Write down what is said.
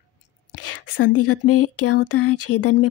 संधिगत में क्या होता है, छेदन में।